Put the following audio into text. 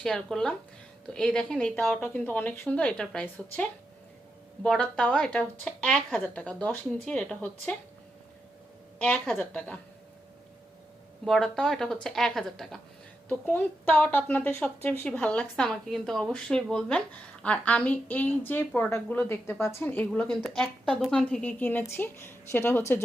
Share করলাম। তো এই দেখেন, এই তাওয়াটা কিন্তু অনেক সুন্দর। এটার প্রাইস হচ্ছে বর্ডার তাওয়া, এটা হচ্ছে 1000 টাকা। 10 ইঞ্চির, এটা হচ্ছে 1000 টাকা। বর্ডার তাওয়া, এটা হচ্ছে 1000 টাকা। তো কোন তাওয়াটা আপনাদের সবচেয়ে বেশি ভালো লাগছে আমাকে কিন্তু অবশ্যই বলবেন। আর আমি এই যে প্রোডাক্টগুলো দেখতে পাচ্ছেন, এগুলো কিন্তু একটা দোকান থেকে কিনেছি, সেটা হচ্ছে।